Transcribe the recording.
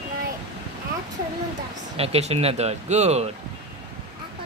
9 1 0 10। 1 0 10, good.